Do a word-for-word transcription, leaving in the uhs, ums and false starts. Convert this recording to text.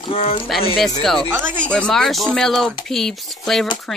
By Nabisco. With marshmallow Peeps flavor cream.